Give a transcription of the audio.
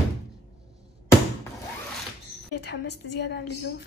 تحمست زيادة عن اللزوم.